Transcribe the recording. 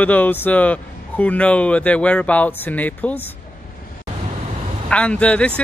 For those who know their whereabouts in Naples. And this